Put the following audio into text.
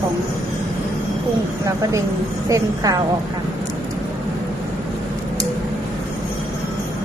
ของ กุ้งเราก็ดึงเส้นขาวออกค่ะ